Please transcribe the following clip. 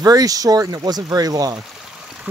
Very short and it wasn't very long.